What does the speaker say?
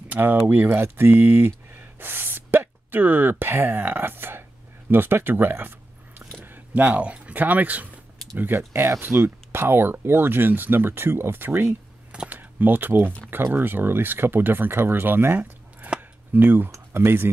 We have got the Spectre Path. No, Spectrograph. Now, comics, we've got Absolute Power Origins number 2 of 3. Multiple covers, or at least a couple of different covers on that. New Amazing